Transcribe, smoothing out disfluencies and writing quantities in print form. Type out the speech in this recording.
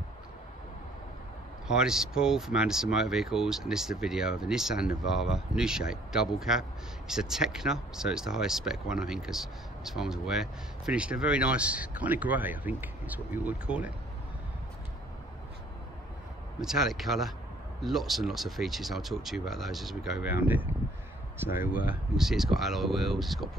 Hi, this is Paul from Anderson Motor Vehicles, and this is a video of a Nissan Navara New Shape double cab. It's a Tekna, so it's the highest spec one, I think, as far as I'm aware. Finished in a very nice kind of grey, I think is what you would call it. Metallic colour, lots and lots of features. I'll talk to you about those as we go round it. So you can see it's got alloy wheels, it's got